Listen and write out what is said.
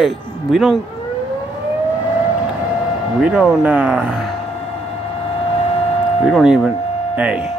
We don't even, hey.